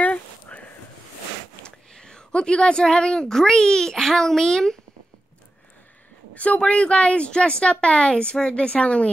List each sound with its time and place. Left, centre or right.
0.0 s a sound: left
2.0 s a child's voice: centre
6.3 s speech: left